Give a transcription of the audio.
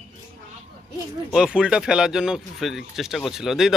ও ফুলটা ফেলার জন্য চেষ্টা করছিল। দিয়ে।